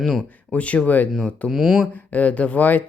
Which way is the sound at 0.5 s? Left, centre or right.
Left.